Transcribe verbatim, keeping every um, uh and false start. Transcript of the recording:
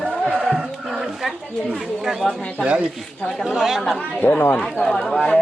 แผลอีก แน่นอน.